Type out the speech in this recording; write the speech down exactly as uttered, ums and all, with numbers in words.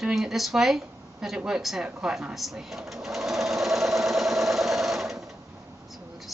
Doing it this way, but it works out quite nicely. So we'll just